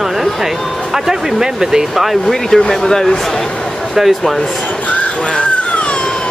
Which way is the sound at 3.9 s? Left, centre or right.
Centre.